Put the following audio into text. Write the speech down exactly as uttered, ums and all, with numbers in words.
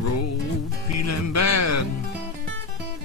Road feeling bad.